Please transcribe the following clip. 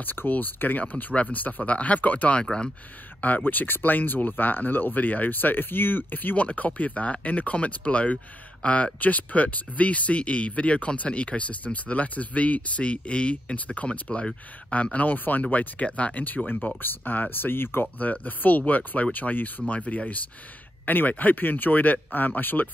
Articles, getting it up onto Rev and stuff like that. I have got a diagram which explains all of that and a little video. So if you want a copy of that, in the comments below, just put VCE, Video Content Ecosystem, so the letters VCE into the comments below, and I will find a way to get that into your inbox, so you've got the full workflow which I use for my videos. Anyway, hope you enjoyed it. I shall look